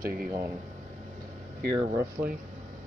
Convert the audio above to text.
See on here roughly.